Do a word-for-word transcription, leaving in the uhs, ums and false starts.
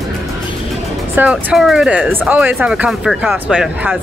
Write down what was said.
So Tohru it is. Always have a comfort cosplay that has